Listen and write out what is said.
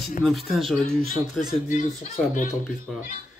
Non putain, j'aurais dû centrer cette vidéo sur ça. Bon, tant pis, c'est pas grave.